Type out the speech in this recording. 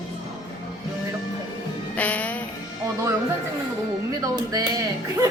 이렇게. 네. 너 영상 찍는 거 너무 못 믿어온데.